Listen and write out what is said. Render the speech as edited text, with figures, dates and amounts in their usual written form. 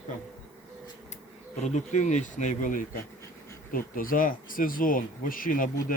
Продуктивність невелика. Тобто за сезон вощина буде.